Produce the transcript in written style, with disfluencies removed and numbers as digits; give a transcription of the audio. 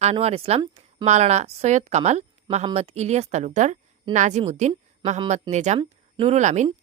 Anwar Islam, Maulana Syed Kamal, Mohammad Ilias Talukdar, Nazim Uddin, Mohammad Nezam, Nurul Amin.